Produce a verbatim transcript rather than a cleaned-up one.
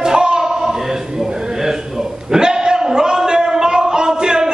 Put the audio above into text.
Talk. Yes, Lord. Yes, Lord. Let them run their mouth until